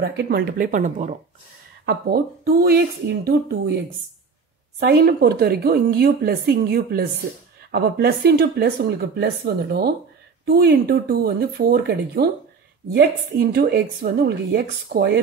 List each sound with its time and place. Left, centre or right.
0.0 s a woman's voice: right
4.7 s a woman's voice: right